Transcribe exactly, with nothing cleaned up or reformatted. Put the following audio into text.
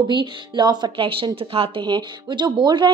भी law of attraction सिखाते हैं, वो जो बोल रहे